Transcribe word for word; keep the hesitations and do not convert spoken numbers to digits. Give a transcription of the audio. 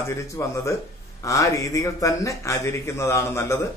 ആചരിച്ചു വന്നത് ആ രീതിയിൽ തന്നെ ആചരിക്കുന്നതാണ് നല്ലത്.